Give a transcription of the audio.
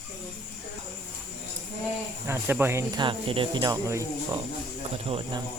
อาจจะบ่เห็นคักเด้อพี่น้องเอ้ย ขอโทษนำ